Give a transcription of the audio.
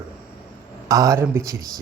ആരംഭിച്ചിരിക്കുക.